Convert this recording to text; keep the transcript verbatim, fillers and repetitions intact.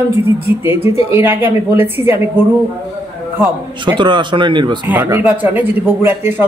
যদি জিতে, যেহেতু এর আগে আমি বলেছি যে আমি গরু খাওয়াবো সতেরো আসনের নির্বাচন, হ্যাঁ, নির্বাচনে যদি বগুড়াতে।